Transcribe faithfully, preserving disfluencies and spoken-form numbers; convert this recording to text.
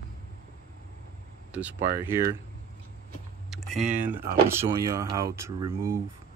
This part here, and I'll be showing y'all how to remove.